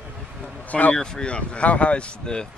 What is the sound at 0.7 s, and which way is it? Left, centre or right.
Speech, left.